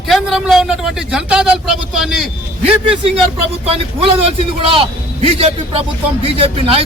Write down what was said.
కేంద్రంలో ఉన్నటువంటి జనతాదళ్ ప్రభుత్వాన్ని, విపి సింగ్ గారి ప్రభుత్వాన్ని కూలదోల్సింది కూడా బీజేపీ ప్రభుత్వం, బీజేపీ నాయకులు.